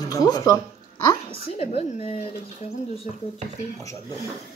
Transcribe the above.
Tu trouves, toi? Hein? Si, elle est bonne, mais elle est différente de celle que tu fais. Moi, j'adore.